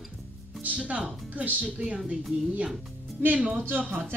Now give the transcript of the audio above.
吃到各式各样的营养。面膜做好。